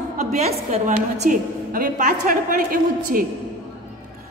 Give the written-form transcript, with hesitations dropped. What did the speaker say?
અભ્યાસ કરવાનો છે. હવે પાછળ પણ એવું જ છે.